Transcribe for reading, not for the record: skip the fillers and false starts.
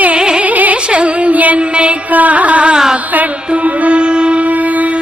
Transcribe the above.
என்னை காக்கட்டும்.